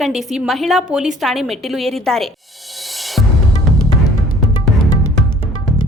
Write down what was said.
ಖಂಡಿಸಿ ಮಹಿಳಾ ಪೊಲೀಸ್ ಠಾಣೆ ಮೆಟ್ಟಿಲು ಏರಿದ್ದಾರೆ.